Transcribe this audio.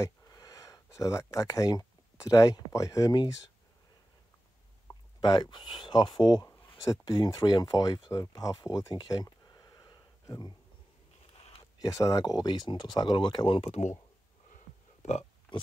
So that came today by Hermes about 4:30. I said between 3 and 5, so 4:30 I think it came. Yes, and I got all these, and so I got to work out when I put them all. But